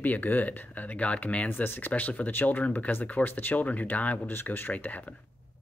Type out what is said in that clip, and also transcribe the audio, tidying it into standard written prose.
Be a good that God commands this, especially for the children, because of course the children who die will just go straight to heaven.